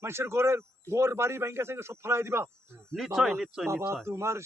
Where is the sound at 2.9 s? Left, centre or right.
Centre.